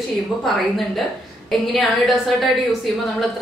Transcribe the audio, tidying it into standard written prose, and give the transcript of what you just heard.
ചെയ്യുമ്പോൾ പറയുന്നുണ്ട് എങ്ങനെയാണ് ഡെസേർട്ടായിട്ട് യൂസ് ചെയ്യുമ്പോൾ നമ്മൾ എത്ര